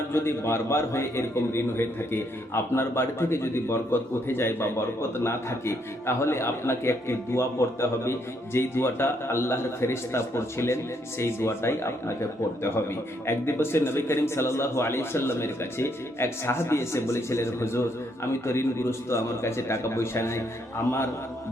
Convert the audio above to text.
যদি বারবার হয়ে এরকম ঋণ হয়ে থাকে, আপনার বাড়ি থেকে যদি বরকত উঠে যায় বা বরকত না থাকে, তাহলে আপনাকে একটি দোয়া পড়তে হবে। যেই দোয়াটা আল্লাহর ফেরেশতা পড়ছিলেন সেই দোয়াটাই আপনাকে পড়তে হবে। এক দিবসে নবী করিম সাল্লাল্লাহু আলাইহি সাল্লামের কাছে এক সাহাবী এসে বলেছিলেন, হুজুর, আমি তো ঋণগ্রস্ত, আমার কাছে টাকা পয়সা নাই, আমার